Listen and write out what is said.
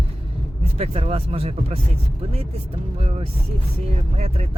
Інспектор вас може попросити зупинитись, тому ви всі ці метри.